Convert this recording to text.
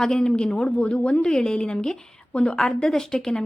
ಹಾಗೆಯೇ ನಿಮಗೆ ನೋಡ್ಬೋದು, ಒಂದು ಎಳೆಯಲ್ಲಿ ನಮಗೆ ಒಂದು ಅರ್ಧದಷ್ಟಕ್ಕೆ ನಮಗೆ.